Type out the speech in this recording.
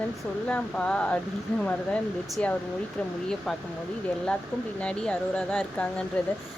சொல்லாம்ப்பா அப்படிங்கிற மாதிரி தான் இருந்துச்சு அவர் முழிக்கிற மொழியை பார்க்கும்போது. இது எல்லாத்துக்கும் பின்னாடி அரோரா தான் இருக்காங்கன்றதை.